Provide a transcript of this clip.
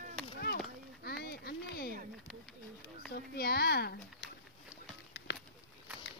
Ai, Ame. Sophia.